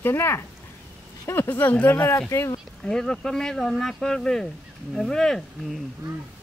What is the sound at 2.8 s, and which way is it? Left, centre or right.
Speech, centre.